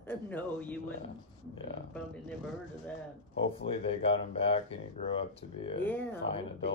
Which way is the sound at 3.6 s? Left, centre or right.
Left.